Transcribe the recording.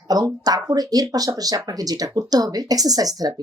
এবং তারপরে এর পাশাপাশি আপনাকে যেটা করতে হবে, এক্সারসাইজ থেরাপি।